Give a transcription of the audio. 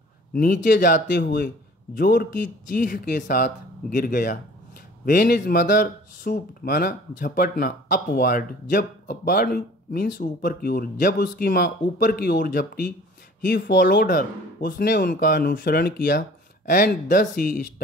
नीचे जाते हुए जोर की चीख के साथ गिर गया। When his mother swooped माना झपटना, अपवर्ड, जब अपवर्ड मीन्स ऊपर की ओर, जब उसकी माँ ऊपर की ओर झपटी, ही फॉलोड हर, उसने उनका अनुसरण किया, and thus he.